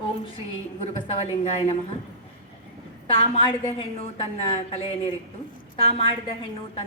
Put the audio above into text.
ಓಂ ಶ್ರೀ ಗುರುಬಸವಲಿಂಗಾಯ ನಮಃ. ತಾ ಮಾಡಿದ ಹೆಣ್ಣು ತನ್ನ ತಲೆಯ ನೇರಿತ್ತು, ತಾ ಮಾಡಿದ ಹೆಣ್ಣು ತನ್ನ.